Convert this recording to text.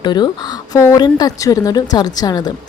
ഒരു foreign touch വരുന്നൊരു ചർച്ചാണിത്.